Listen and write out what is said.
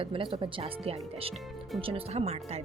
ಆದಮೇಲೆ ಸ್ವಲ್ಪ ಜಾಸ್ತಿ ಆಗಿದೆ ಅಷ್ಟೆ. ಮುಂಚೆನೂ ಸಹ ಮಾಡ್ತಾ.